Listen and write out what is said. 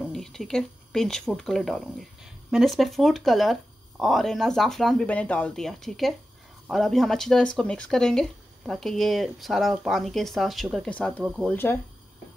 ठीक है, pinch food colour डालूँगी। मैंने इसमें फूड कलर और है ना ज़ाफ़रान भी मैंने डाल दिया, ठीक है। और अभी हम अच्छी तरह इसको मिक्स करेंगे ताकि ये सारा पानी के साथ, शुगर के साथ वो घोल जाए।